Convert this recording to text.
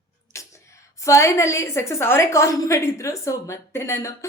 Finally success, ಅವರೇ ಕಾಲ್ ಮಾಡಿದ್ರು. So ಮತ್ತೆ ನಾನು.